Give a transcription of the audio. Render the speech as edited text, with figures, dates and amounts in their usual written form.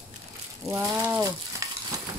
Wow.